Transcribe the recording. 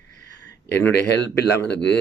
என்னுடைய ஹெல்ப் இல்லாமல் எனக்கு.